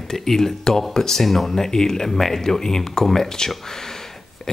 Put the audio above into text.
Il top, se non il meglio in commercio.